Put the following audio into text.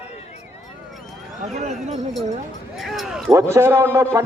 వచ్చే రౌండ్.